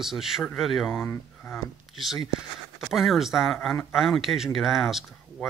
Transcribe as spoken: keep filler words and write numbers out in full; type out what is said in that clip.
This is a short video on, um, you see, the point here is that I on occasion get asked, what